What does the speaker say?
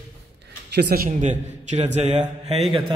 Keçək indi girəcəyə. Həqiqətən.